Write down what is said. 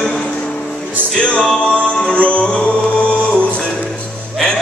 Still on the roses. And